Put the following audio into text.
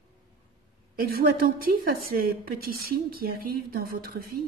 Êtes-vous attentif à ces petits signes qui arrivent dans votre vie?